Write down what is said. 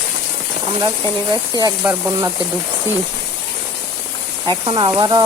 আমরা ফেনীবাসী একবার বন্যাতে ডুবছি, এখন আবারও।